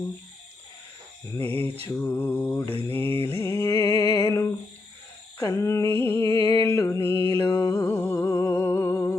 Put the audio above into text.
నే చూడనేలేను కన్నీళ్ళు నీలో.